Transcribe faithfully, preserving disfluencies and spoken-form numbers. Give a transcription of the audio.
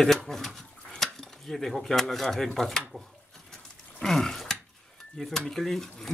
ये देखो, ये देखो क्या लगा है इन पत्थरों को। ये तो निकल ही।